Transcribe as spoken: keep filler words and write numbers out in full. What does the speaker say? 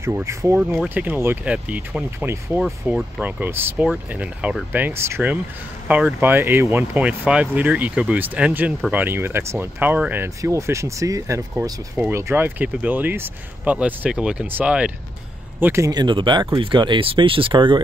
George Ford, and we're taking a look at the twenty twenty-four Ford Bronco Sport in an Outer Banks trim, powered by a one point five liter EcoBoost engine, providing you with excellent power and fuel efficiency, and of course with four-wheel drive capabilities. But let's take a look inside. Looking into the back, we've got a spacious cargo